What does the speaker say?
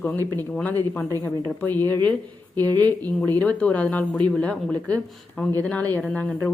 இப்போ நீங்கள் 1ஆம் தேதி பண்ணுறீங்க அப்படின்றப்போ 7 7 உங்களுக்கு 21வது நாள் முடிவில் உங்களுக்கு அவங்க எதனால் இறந்தாங்கன்ற.